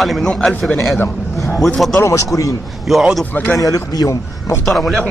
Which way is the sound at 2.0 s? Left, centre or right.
Left.